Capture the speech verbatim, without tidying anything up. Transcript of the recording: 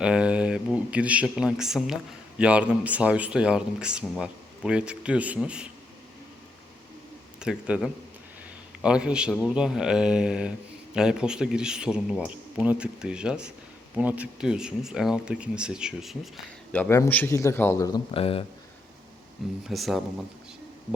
Ee, bu giriş yapılan kısımda yardım, sağ üstte yardım kısmı var. Buraya tıklıyorsunuz. Tıkladım. Arkadaşlar burada ee, e-posta giriş sorunu var. Buna tıklayacağız. Buna tıklıyorsunuz. En alttakini seçiyorsunuz. Ya ben bu şekilde kaldırdım ee, hesabımın.